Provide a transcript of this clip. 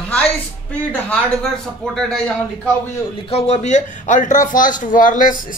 High speed hardware supported है, यहाँ लिखा हुआ भी है, ultra fast wireless.